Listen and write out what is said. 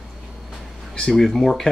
You see we have more